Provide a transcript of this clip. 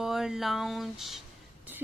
Lounge.